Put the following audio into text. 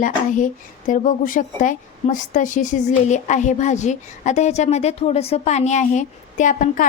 आहे. तर बघू शकताय, मस्त अशी शिजलेली आहे भाजी. आता ह्याच्यामध्ये थोडंसं पाणी आहे, ते आपण काढ.